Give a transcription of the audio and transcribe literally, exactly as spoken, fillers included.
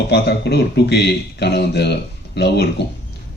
பார்த்தா கூட ஒரு டூ கேக்கான அந்த லவ் இருக்கும்.